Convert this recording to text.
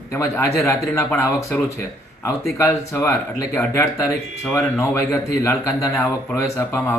તેમજ આજે રાત્રિના પણ આવક શરૂ છે. આવતીકાલ સવાર એટલે કે 18 તારીખ સવારે 9 વાગ્યાથી લાલ કાંદાને આવક પ્રવેશ આપવામાં.